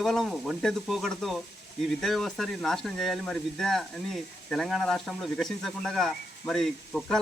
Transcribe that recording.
కేవలం ఒంటెద్దు పోకడతో ఈ విద్యా వ్యవస్థని నాశనం చేయాలి, మరి విద్యని తెలంగాణ రాష్ట్రంలో వికసించకుండా మరి తొక్కాల.